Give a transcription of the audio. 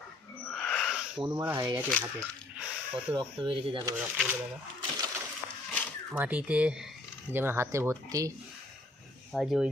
পোঁদ মারা হয়ে গেছে হাতে, কত রক্ত বেরিয়েছে দেখো, রক্তগুলো দেখো মাটিতে যেমন হাতে ভর্তি। আজ ওই।